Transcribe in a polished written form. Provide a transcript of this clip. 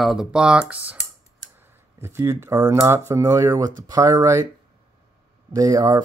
Out of the box. If you are not familiar with the Pyrite, they are